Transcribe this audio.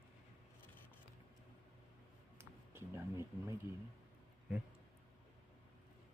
สัญญาณเน็ตมันไม่ดีนะ หึ